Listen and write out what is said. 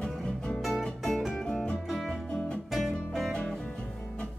(no speech)